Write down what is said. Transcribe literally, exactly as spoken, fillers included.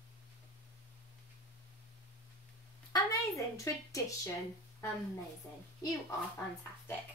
Amazing. Tradition. Amazing. You are fantastic.